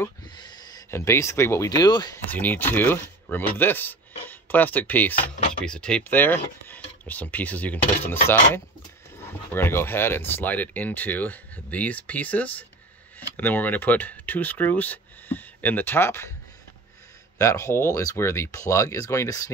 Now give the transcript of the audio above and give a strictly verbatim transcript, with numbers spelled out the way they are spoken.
And basically what we do is you need to remove this plastic piece. There's a piece of tape there. There's some pieces you can twist on the side. We're gonna go ahead and slide it into these pieces. And then we're gonna put two screws in the top. That hole is where the plug is going to sneak.